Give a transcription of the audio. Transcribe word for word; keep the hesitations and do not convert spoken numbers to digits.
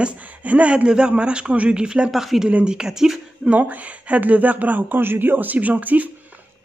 S. هنا هاد le verbe ما راهش conjugué في l'imparfait de l'indicatif, non, هاد le verbe راهو conjugué au subjonctif.